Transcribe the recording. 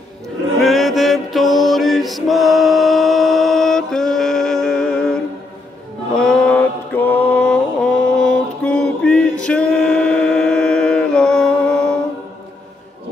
Redemptoris Mater, Matko Odkupiciela.